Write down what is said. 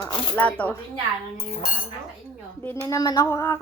Ang plato. Din niya, nangyayari sa inyo. Di na naman ako.